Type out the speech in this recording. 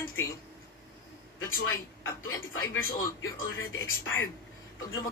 Think. That's why at 25 years old, you're already expired. Pag lumag